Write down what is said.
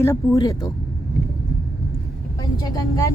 पूर येतो. पंचगंगा.